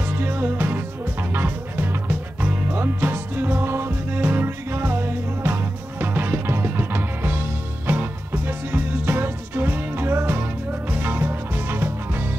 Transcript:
I'm just an ordinary guy. I guess he's just a stranger.